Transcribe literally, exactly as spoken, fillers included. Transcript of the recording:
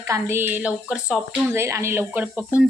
कांदे लवकर सॉफ्ट होऊन जाईल आणि लवकर पकून.